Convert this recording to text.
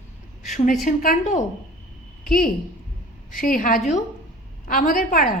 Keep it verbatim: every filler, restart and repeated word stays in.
শুনেছেন কাণ্ড? কি সেই হাজু আমাদের পাড়ার।